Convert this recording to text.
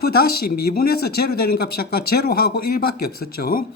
다시 미분해서 제로 되는 값이 아까 제로하고 1밖에 없었죠.